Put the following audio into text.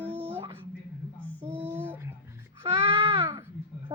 สี่ ห้า